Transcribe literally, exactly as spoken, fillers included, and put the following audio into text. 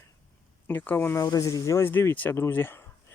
Яка вона в розрізі. Ось дивіться, друзі.